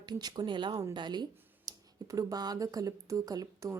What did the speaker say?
పట్టించుకునేలా ఉండాలి. ఇప్పుడు బాగా కలుపుతూ కలుపుతూ.